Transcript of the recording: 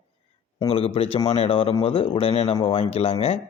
உங்களுக்கு பிடிச்சமான இடம் வரும்போது உடனே நம்ம வாங்கிக்கலாங்க.